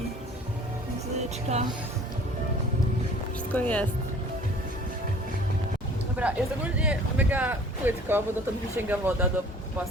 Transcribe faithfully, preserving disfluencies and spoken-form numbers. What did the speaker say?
Muzyczka. Wszystko jest. Dobra, jest ogólnie mega płytko, bo dotąd mi sięga woda do.